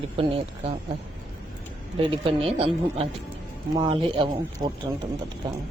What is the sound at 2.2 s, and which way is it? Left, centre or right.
Speech, right.